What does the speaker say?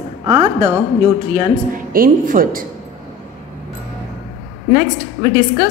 Are the nutrients in food. Next, we discuss